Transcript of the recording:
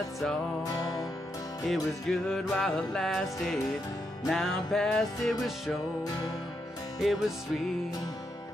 That's all. It was good while it lasted. Now past it was sure. It was sweet.